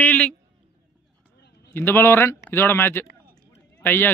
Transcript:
Fielding. இந்த பால் ஒரு run. இதோட மேட்ச் டையாக.